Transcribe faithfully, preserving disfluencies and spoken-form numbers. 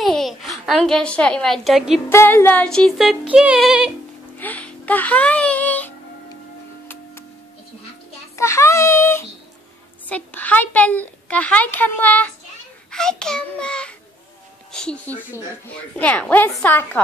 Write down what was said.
I'm going to show you my doggy Bella. She's so cute. Go hi. Go hi. Say hi, Bella. Go hi, camera. Hi, camera. Now, where's Psycho?